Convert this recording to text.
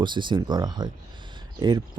Processing করা হয়। এর।